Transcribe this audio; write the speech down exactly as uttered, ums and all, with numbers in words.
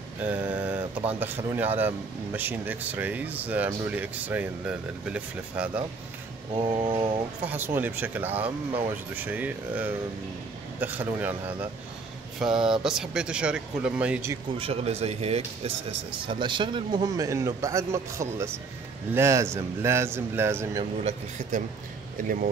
آه، طبعا دخلوني على machine ال X-rays، عملوا لي X-ray البلفلف هذا وفحصوني بشكل عام، ما وجدوا شيء، دخلوني على هذا. فبس حبيت أشارككم لما يجيكم شغله زي هيك S S S. هلا الشغلة المهمة انه بعد ما تخلص لازم لازم لازم يعملوا لك الختم اللي موجود.